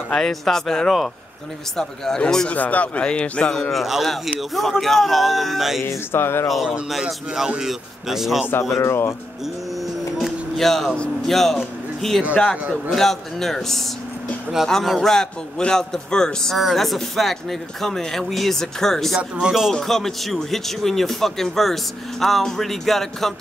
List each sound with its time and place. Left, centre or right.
0.1 s a man's voice: centre
2.5 s a man's voice: left
3.7 s speech: centre
5.8 s music: left
6.9 s a man's voice: centre
8.6 s speech: left
10.1 s music: centre
11.2 s a man's voice: centre
16.5 s speech: centre
19.1 s a man's voice: centre
19.7 s speech: centre